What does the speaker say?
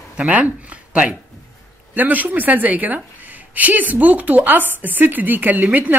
تمام؟ طيب لما أشوف مثال زي كده، she spoke to us، الست دي كلمتنا.